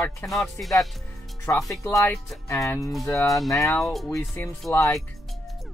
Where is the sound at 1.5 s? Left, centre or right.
Left.